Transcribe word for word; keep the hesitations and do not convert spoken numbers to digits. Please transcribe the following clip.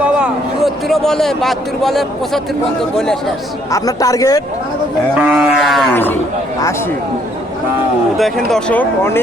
বাবা চুয়াত্তরও বলে, বাহাত্তর বলে, পঁচাত্তর পর্যন্ত বলে শেষ। আপনার টার্গেট আশি। তো দেখেন দর্শক, অনেক।